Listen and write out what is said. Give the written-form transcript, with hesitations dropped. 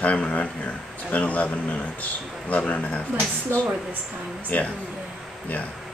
Timer on here. It's been 11 minutes. 11 and a half But minutes. slower this time, isn't Yeah. it? Yeah.